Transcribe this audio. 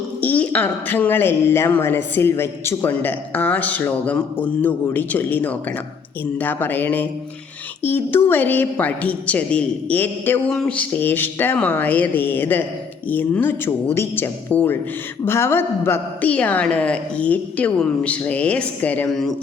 ഈ അർത്ഥങ്ങളെല്ലാം മനസ്സിൽ വെച്ചുകൊണ്ട് ആ ശ്ലോകം ഒന്നുകൂടി ചൊല്ലി നോക്കണം. എന്താ പറയണേ? ഇതുവരെ പഠിച്ചതിൽ ഏറ്റവും ശ്രേഷ്ഠമായതേത് എന്നു ചോദിച്ചപ്പോൾ ഭവദ്ഭക്തിയാണ് ഏറ്റവും ശ്രേയസ്കരം.